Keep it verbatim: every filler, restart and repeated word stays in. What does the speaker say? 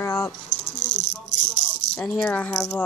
Up. And here I have a